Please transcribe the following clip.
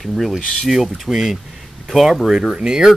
Can really seal between the carburetor and the air.